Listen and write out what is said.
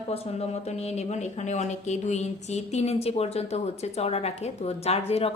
পছন্দ মতো নিয়ে নেবেন। এখানে অনেকে 2 ইঞ্চি 3 ইঞ্চি পর্যন্ত হচ্ছে চড়া রাখে, তো যার যেরকম।